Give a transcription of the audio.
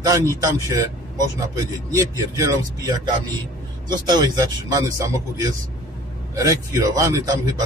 Danii, tam się, można powiedzieć, nie pierdzielą z pijakami. Zostałeś zatrzymany, samochód jest rekwirowany, tam chyba